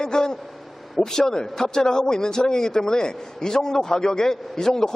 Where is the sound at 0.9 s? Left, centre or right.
Centre.